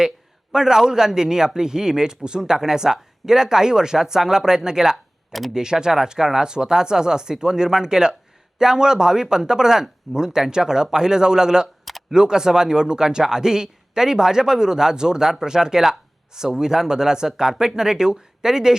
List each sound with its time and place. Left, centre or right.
0.5 s speech: centre